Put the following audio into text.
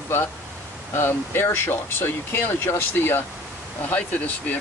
Air shocks, so you can adjust the height of this vehicle.